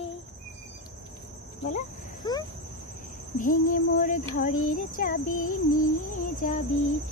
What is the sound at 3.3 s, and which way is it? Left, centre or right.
Speech, left.